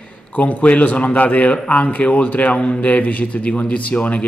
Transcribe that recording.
Con quello sono andate anche oltre a un deficit di condizione che